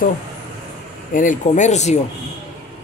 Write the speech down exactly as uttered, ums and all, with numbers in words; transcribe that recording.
En el comercio.